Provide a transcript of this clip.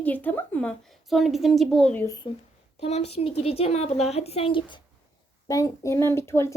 Gir, tamam mı? Sonra bizim gibi oluyorsun. Tamam, şimdi gireceğim abla. Hadi sen git. Ben hemen bir tuvalete.